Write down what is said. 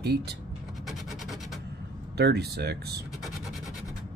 8, 36.